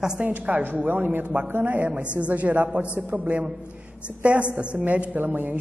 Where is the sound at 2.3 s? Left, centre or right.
Right.